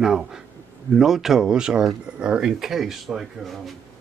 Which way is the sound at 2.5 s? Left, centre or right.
Centre.